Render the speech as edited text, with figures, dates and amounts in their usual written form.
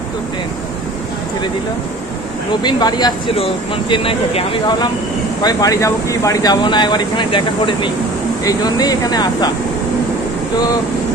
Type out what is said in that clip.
তো ট্রেন ছেড়ে দিল। নবীন বাড়ি আসছিল মানে চেন্নাই থেকে। আমি ভাবলাম ভাই বাড়ি যাবো কি বাড়ি যাবো না, একবার এখানে দেখা করে নিই, এই জন্যেই এখানে আসা। তো।